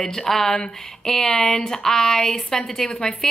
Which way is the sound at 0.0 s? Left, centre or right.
Centre.